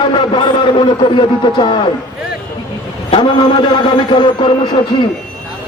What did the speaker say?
আমরা বারবার মনে করিয়ে দিতে চাই এবং আমাদের আগামীকালের কর্মসূচি।